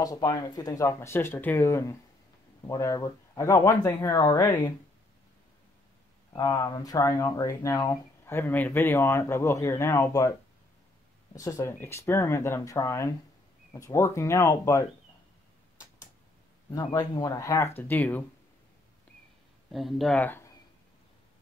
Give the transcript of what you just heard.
Also buying a few things off my sister too, and whatever. I got one thing here already. I'm trying out right now. I haven't made a video on it, but I will here now. But it's just an experiment that I'm trying. It's working out, but I'm not liking what I have to do. And